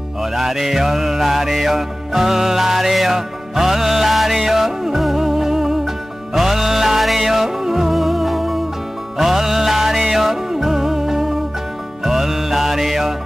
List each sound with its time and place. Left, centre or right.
0.2 s music: centre
7.9 s music: centre